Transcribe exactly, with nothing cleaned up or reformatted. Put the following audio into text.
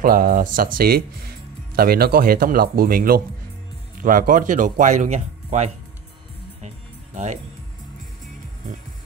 Là sạch sẽ, tại vì nó có hệ thống lọc bụi mịn luôn và có chế độ quay luôn nha, quay. Đấy.